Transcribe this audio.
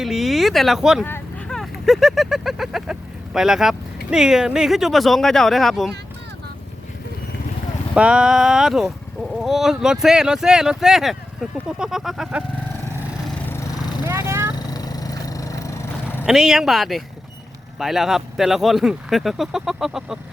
หลีแต่ละคน ไปแล้วครับ นี่คือจุดประสงค์ของเจ้านะครับผม ปาโถโอ้โหรถเซ่รถเซ่รถเซ่ เดี๋ยวเดี๋ยว อันนี้ยังบาทนี่ ไปแล้วครับ แต่ละคน